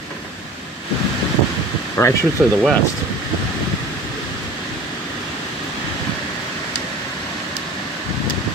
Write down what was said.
Or I should say the west.